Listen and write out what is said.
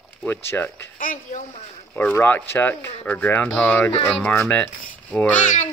Woodchuck. And your mom. Or rockchuck, or groundhog, or marmot, or...